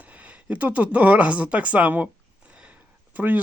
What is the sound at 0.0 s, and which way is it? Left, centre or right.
Speech, right.